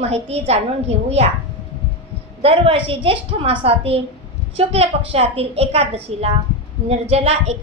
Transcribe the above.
माहिती जाणून घेऊया. दरवर्षी ज्येष्ठ मासातील शुक्ल पक्षातील एकादशीला निर्जला.